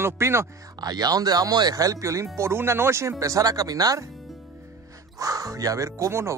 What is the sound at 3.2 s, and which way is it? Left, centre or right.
Speech, right.